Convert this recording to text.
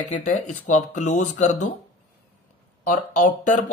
Bracket है, इसको आप क्लोज कर दो और आउटर।